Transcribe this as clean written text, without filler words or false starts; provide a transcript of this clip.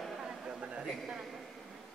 Nggak menarik.